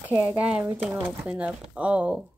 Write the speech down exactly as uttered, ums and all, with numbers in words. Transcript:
Okay, I got everything opened up. Oh.